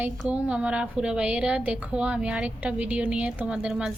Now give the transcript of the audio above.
আলাইকুম আমার আপুরা ভাইয়েরা, দেখো আমি আরেকটা ভিডিও নিয়ে তোমাদের মাঝে।